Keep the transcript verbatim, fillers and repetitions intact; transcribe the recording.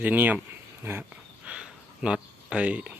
เทเนียมนะฮะ น็อตไอ